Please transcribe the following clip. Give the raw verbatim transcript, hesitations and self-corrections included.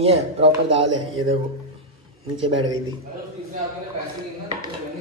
ये प्रॉपर दाल है, ये देखो नीचे बैठ गई थी।